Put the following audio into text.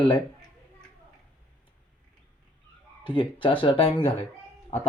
आहे. ठीक आहे, 400चा टायमिंग झाला आहे. आता.